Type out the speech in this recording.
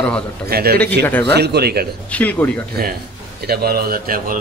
12,000 টাকা। হ্যাঁ, এটা কি কাঠের ভাই? শিলকড়ি কাঠের। শিলকড়ি কাঠের। হ্যাঁ, এটা 12,000 টাকা।